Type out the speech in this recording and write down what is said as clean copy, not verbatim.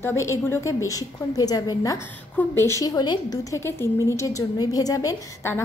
তবে এগুলোকে বেশিক্ষণ ভেজাবেন না, খুব বেশি হলে 2 থেকে 3 মিনিটের জন্যই ভেজাবেন, তা না।